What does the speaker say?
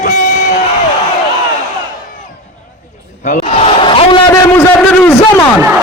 আওলাদে Mujaddiduzzaman.